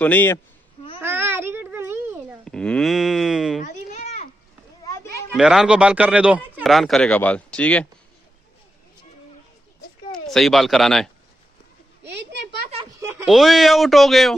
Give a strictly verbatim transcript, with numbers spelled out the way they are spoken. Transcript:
तो नहीं है। हाँ, रिकट तो नहीं है ना। हम्म। अभी मेरा मेहरान को बाल करने दो, मेहरान करेगा बाल, ठीक है? सही बाल कराना है। ये इतने पता। ओए, आउट हो गए हो।